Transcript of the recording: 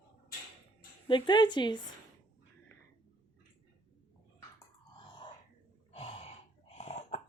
দেখতে পেয়েছিস?